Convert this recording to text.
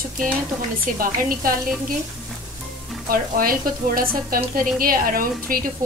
चुके हैं तो हम इसे बाहर निकाल लेंगे और ऑयल को थोड़ा सा कम करेंगे, अराउंड 3 to 4।